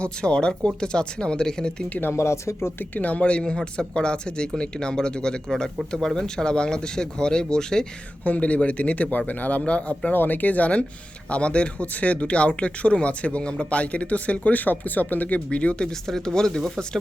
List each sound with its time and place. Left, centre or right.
0.0 s speech: centre
1.9 s speech: left
2.1 s speech: left
2.9 s speech: left; by 7.9 s centre
8.2 s speech: left
10.1 s speech: left
15.4 s speech: left
16.0 s speech: centre